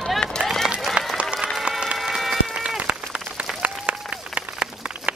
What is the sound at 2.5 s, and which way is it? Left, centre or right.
Run, right.